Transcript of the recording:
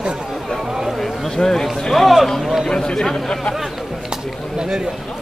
No sé.